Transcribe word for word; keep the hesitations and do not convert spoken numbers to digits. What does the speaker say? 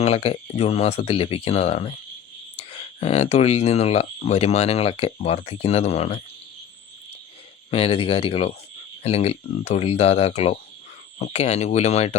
ങ്ങളൊക്കെ June മാസത്തിൽ ലഭിക്കുന്നതാണ്. തൊഴിലിൽ നിന്നുള്ള വരുമാനങ്ങളൊക്കെ വർദ്ധിക്കുന്നതുമാണ്. മേലധികാരികളോ അല്ലെങ്കിൽ തൊഴിൽ ദാതാക്കളോ ഒക്കെ അനുകൂലമായിട്ട്.